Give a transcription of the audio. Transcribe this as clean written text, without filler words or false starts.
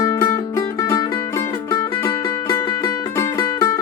(no speech)